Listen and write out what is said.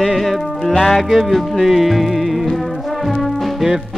Black if you please. If